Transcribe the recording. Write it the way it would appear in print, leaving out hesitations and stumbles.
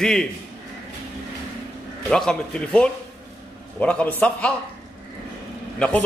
رقم التليفون ورقم الصفحة ناخده.